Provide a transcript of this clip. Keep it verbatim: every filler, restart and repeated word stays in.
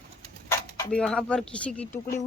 अभी वहाँ पर किसी की टुकड़ी।